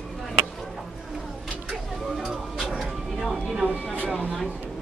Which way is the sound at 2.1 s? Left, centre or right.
Centre.